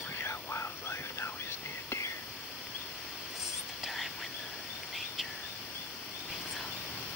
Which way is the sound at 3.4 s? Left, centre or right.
Centre.